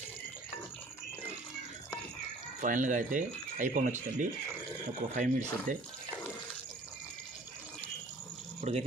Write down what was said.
ఫైనల్గా అయితే అయిపోయి వచ్చిందండి. ఒక 5 మినిట్స్ అయితే. ఇప్పటికైతే.